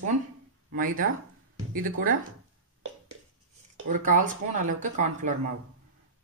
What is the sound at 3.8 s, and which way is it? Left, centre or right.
Speech, centre.